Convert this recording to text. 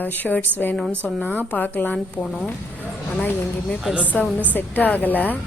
Shirts வேணும்னு சொன்னால் பார்க்கலான்னு போனோம். ஆனால் எங்கேயுமே பெருசாக ஒன்றும் செட் ஆகலை.